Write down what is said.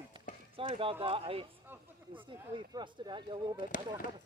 Sorry about that. I instinctively thrusted at you a little bit. I don't have a